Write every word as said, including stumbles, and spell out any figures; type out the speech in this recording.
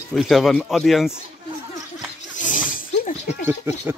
We have an audience.